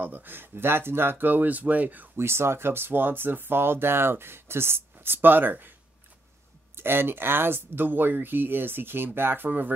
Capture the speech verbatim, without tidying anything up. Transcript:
That did not go his way. We saw Cub Swanson fall down to sputter. And as the warrior he is, he came back from a